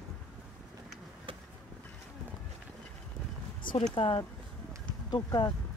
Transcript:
それかどっか。